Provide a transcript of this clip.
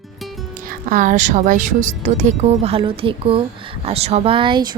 আর সবাই সুস্থ থেকো, ভালো থেকো, আর সবাই।